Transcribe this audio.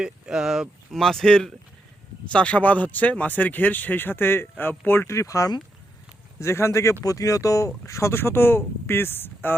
মাছের চাষাবাদ হচ্ছে, মাছের ঘের, সেই সাথে পোলট্রি ফার্ম, যেখান থেকে প্রতিনিয়ত শত শত পিস।